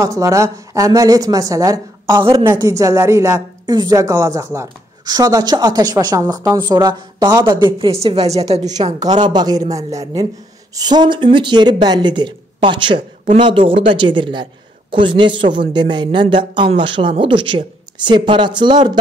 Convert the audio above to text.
Ultimatlara əməl etməsələr ağır nəticələri ilə üz-üzə qalacaqlar. Şuşadakı atəşfəşanlıqdan sonra daha da depressiv vəziyyətə düşən Qarabağ ermənilərinin son ümid yeri bəllidir. Bakı. Buna doğru da gedirlər. Kuznetsovun deməyindən də anlaşılan odur ki, separatçılar.